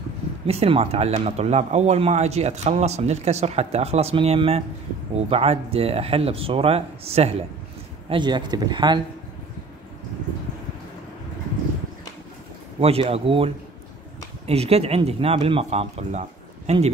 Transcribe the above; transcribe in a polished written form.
مثل ما تعلمنا طلاب، أول ما أجي أتخلص من الكسر حتى أخلص من يمه وبعد أحل بصورة سهلة. أجي أكتب الحل وأجي أقول إيش قد عندي هنا بالمقام طلاب؟ عندي.